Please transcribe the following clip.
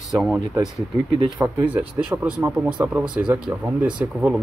Onde está escrito Update Factory Reset. Deixa eu aproximar para mostrar para vocês aqui, ó. Vamos descer com o volume.